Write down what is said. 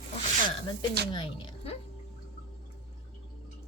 ขามันเป็นยังไงเนี่ยหึ